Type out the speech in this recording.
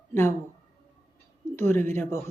ನಾವು ದೂರವಿರಬಹುದು.